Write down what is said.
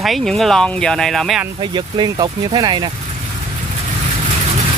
Thấy những cái lon giờ này là mấy anh phải giật liên tục như thế này nè.